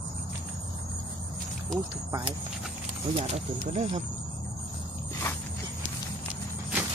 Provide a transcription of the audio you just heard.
โอ้ถึกปลาย ขออนุญาตเอาขึ้นก็ได้ครับ